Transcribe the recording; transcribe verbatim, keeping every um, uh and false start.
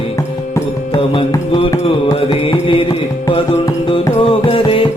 ഉത്തമൻ ഗുരുവതിയിലിരിപ്പതുണ്ടു ലോകരെ.